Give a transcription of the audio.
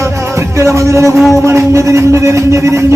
തൃക്കരമതിലൊരു പൂമണിഞ്ഞു തിരിഞ്ഞു തിരിഞ്ഞു വിരിഞ്ഞു.